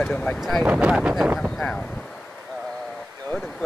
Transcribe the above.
Đường Lạch Tray thì các bạn có thể tham khảo. Nhớ đừng quên.